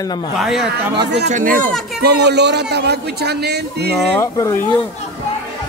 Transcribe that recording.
Nada más. Vaya, tabaco y Chanel. Con olor a tabaco y Chanel, dije. No, pero yo.